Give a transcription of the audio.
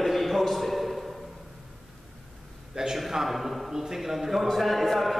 To be posted. That's your comment. We'll take it under. No, it's not.